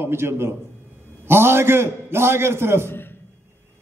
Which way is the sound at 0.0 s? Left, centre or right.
Right.